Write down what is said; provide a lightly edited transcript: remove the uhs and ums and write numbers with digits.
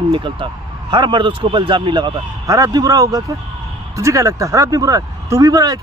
निकलता, हर मर्द उसके ऊपर इल्जाम नहीं लगाता। हर आदमी बुरा होगा क्या? तुझे क्या लगता है हर आदमी बुरा है? तू भी बुरा है।